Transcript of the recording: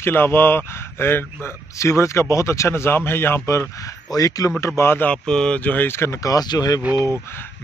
इसके अलावा सीवरेज का बहुत अच्छा निज़ाम है यहाँ पर और 1 किलोमीटर बाद आप जो है इसका निकास जो है वो।